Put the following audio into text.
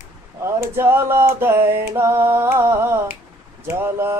আর জ্বালা দেয় না, জ্বালা।